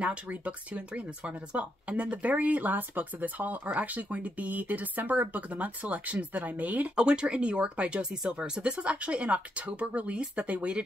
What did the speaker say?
Now to read books 2 and 3 in this format as well. And then the very last books of this haul are actually going to be the December Book of the Month selections that I made. A Winter in New York by Josie Silver. So this was actually an October release that they waited